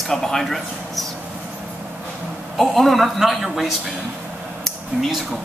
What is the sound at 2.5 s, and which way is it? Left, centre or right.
A woman's voice, centre.